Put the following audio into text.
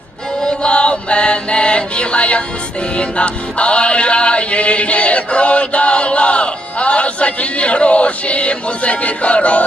Була в мене біла як хустина, а я її продала, а за ті гроші музики хороші.